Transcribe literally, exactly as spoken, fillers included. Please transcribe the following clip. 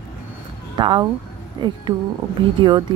তাও একটু ভিডিও।